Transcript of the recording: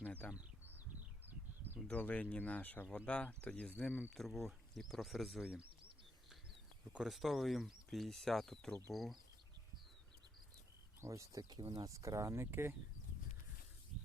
Не там в долині наша вода, тоді знімемо трубу і профрезуємо. Використовуємо 50-ту трубу. Ось такі у нас краники.